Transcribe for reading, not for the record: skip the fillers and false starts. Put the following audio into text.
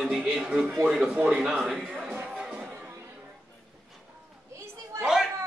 In the age group 40 to 49.